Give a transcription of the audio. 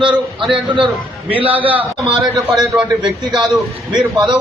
అని అంటున్నారు. మీలాగా మారేట పడేటువంటి వ్యక్తి కాదు. మీరు పదవి.